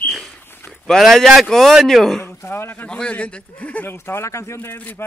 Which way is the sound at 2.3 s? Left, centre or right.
Left.